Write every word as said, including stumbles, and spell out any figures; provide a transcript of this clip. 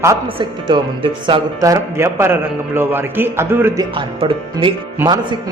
ఆత్మశక్తితో ముందుకు సాగుతారు. వ్యాపార రంగంలో వారికి అభివృద్ధి ఏర్పడుతుంది. మానసిక.